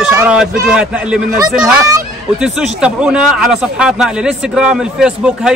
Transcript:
اشعارات فيديوهاتنا اللي بننزلها، وتنسوش تتابعونا على صفحاتنا الانستغرام، الفيسبوك. هاي.